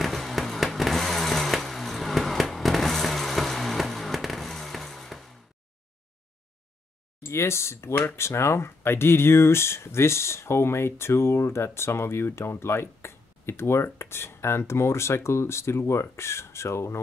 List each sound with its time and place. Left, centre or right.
0.0 s vehicle: centre
0.7 s chainsaw: centre
7.2 s speech: left